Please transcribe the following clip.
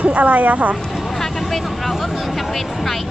คืออะไรอะค่ะ ค่ะแคมเปญของเราก็คือแคมเปญ Strike.